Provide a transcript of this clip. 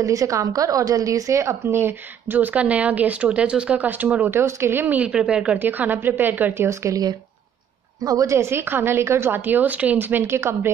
जल्दी से काम कर और जल्दी से अपने जो उसका नया गेस्ट होता है, जो उसका कस्टमर होता है, उसके लिए मील प्रिपेयर करती है, खाना प्रिपेयर करती है उसके लिए। और वो जैसे ही खाना लेकर जाती है उस ट्रेंसमैन के कमरे।